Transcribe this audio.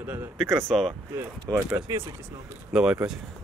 Да. Ты красава. Да. Давай пять. Подписывайтесь на Давай пять.